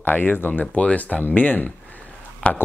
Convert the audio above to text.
Ahí es donde puedes también